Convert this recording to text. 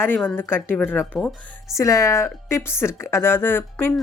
வந்து கட்டி விடுறப்போ சில டிப்ஸ் இருக்குது. அதாவது பின்.